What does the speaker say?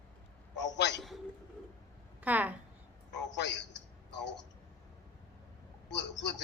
เป่าไฟ ค่ะ เป่าไฟ เอาฟืน